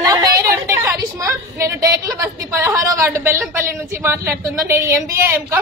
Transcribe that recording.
నా పేరు ఎండి కరిష్మా. నేను టేకుల బస్తీ 16వ వార్డు బెల్లంపల్లి నుంచి మాట్లాడుతున్నా. నేను MBA MCom.